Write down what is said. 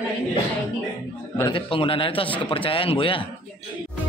Ini. Berarti penggunaan dana itu harus kepercayaan, Bu ya?